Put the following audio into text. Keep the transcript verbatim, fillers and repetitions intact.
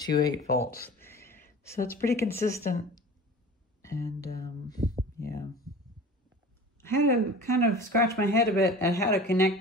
two eight volts. So it's pretty consistent. And um, yeah. I had to kind of scratch my head a bit at how to connect.